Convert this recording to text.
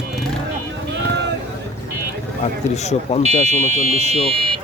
3850, 3900।